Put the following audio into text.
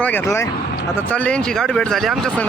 घेतलाय. आता चालले, यांची गाठ भेट झाली आमच्या संग.